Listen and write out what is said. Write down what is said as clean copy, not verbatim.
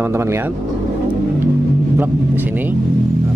Teman-teman lihat, plug di sini.